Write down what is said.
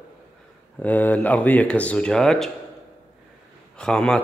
الأرضية كالزجاج، خامات.